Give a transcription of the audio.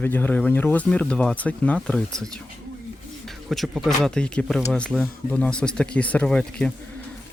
Гривень, розмір 20 на 30. Хочу показати, які привезли до нас ось такі серветки.